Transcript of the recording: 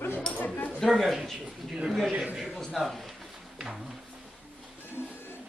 Zdrowia życzę. Dziękuję, żeśmy się poznali.